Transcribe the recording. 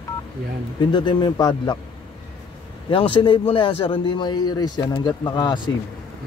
Yan. Pindutin mo yung padlock. Yung sinave mo na yan, sir, hindi mai-erase yan hanggat naka-save.